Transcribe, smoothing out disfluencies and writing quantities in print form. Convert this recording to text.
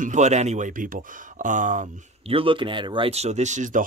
But anyway, people, you're looking at it, right? So this is the